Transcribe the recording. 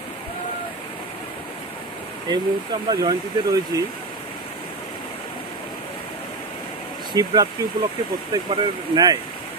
এই মুহূর্তে আমরা জয়ন্তীতে রয়েছি। শিবরাত্রি উপলক্ষে প্রত্যেকবারের ন্যায়।